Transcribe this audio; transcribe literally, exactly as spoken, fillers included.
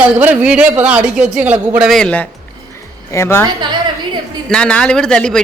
அதுக்கப்புறம் வீடே இப்போ தான் அடுக்கி வச்சு எங்களை கூப்பிடவே இல்லை. ஏன்பா, நான் நாலு வீடு தள்ளி போயிட்டேன்.